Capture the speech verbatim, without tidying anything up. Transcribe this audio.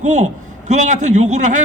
그와 같은 요구를.